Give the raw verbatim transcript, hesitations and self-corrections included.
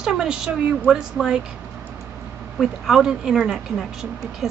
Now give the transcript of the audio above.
I'm going to show you what it's like without an internet connection, because